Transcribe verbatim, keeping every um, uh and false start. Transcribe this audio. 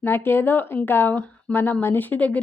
నాకేదో ఇంకా మన మనిషి దగ్గర.